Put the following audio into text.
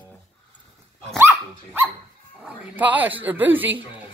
Public school teacher. Posh or Bougie.